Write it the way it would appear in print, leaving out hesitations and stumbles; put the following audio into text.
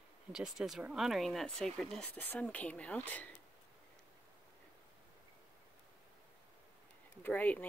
And just as we're honoring that sacredness, the sun came out. Bright and